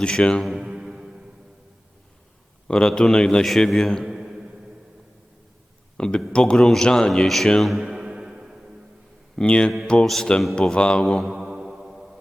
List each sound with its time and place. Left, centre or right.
0.0 s a man's voice: centre
0.4 s music: centre
2.6 s a man's voice: centre
4.0 s a sound: centre
6.0 s a man's voice: centre
7.6 s a sound: centre
9.3 s a man's voice: centre
11.3 s music: centre